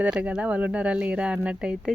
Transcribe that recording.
కదా, వాళ్ళు ఉన్నారా లేరా అన్నట్టయితే.